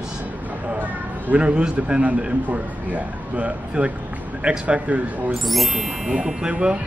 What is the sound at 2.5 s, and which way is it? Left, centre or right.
Speech, right.